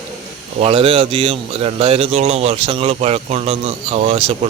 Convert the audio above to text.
വളരെയധികം 2000-ഓളം വർഷങ്ങൾ പഴക്കമുണ്ടെന്ന് അവകാശപ്പെടുന്നു.